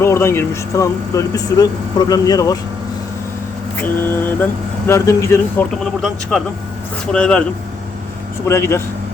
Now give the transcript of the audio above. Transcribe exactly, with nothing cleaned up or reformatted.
Oradan girmiş falan, böyle bir sürü problemli yeri var. Ee, ben verdiğim giderin hortumunu buradan çıkardım. Buraya verdim. Su buraya gider.